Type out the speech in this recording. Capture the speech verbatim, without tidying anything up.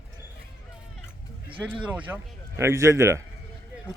yüz elli lira hocam. Ha, yüz elli lira. Bu